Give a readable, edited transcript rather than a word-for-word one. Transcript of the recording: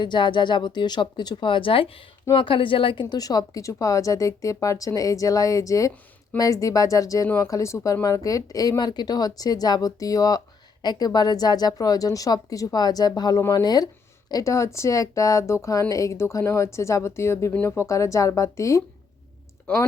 যা যা যাবতীয় সব কিছু পাওয়া যায়। নোয়াখালী জেলায় কিন্তু সব কিছু পাওয়া যায়। দেখতে পাচ্ছেন এই জেলায় এই যে মাইজদি বাজার, যে নোয়াখালী সুপার মার্কেট, এই মার্কেটে হচ্ছে যাবতীয় একেবারে যা যা প্রয়োজন সব কিছু পাওয়া যায় ভালো মানের। এটা হচ্ছে একটা দোকান, এই দোকানে হচ্ছে যাবতীয় বিভিন্ন প্রকারের ঝাড়বাতি।